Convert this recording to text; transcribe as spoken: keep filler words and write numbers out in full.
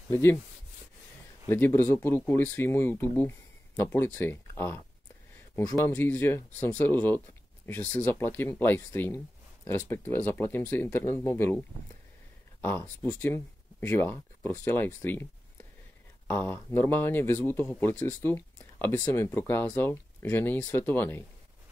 Lidi, lidi brzo půjdu kvůli svýmu YouTube na policii a můžu vám říct, že jsem se rozhodl, že si zaplatím livestream, respektive zaplatím si internet v mobilu a spustím živák, prostě livestream a normálně vyzvu toho policistu, aby se mi prokázal, že není sfetovaný.